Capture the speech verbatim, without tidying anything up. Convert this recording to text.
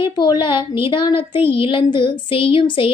போல நிதானத்தை இழந்து செய்யும் செயல்.